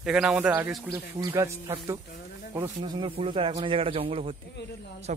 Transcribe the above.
এখানে আমাদের আগে স্কুলে ফুল গাছ থাকতো, কত সুন্দর সুন্দর ফুল হতো, আর এখন এই জায়গাটা জঙ্গলে ভর্তি সব।